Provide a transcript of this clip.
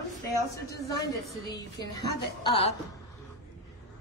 They also designed it so that you can have it up.